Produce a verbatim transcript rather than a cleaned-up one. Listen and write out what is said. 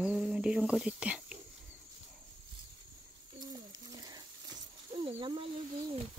Đi trong có thịt.